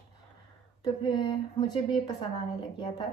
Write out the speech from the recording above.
तो फिर मुझे भी ये पसंद आने लग गया था।